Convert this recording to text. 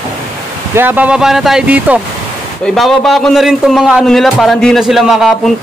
Kaya bababa na tayo dito. So ibababa ko na rin itong mga ano nila para hindi na sila makapunta.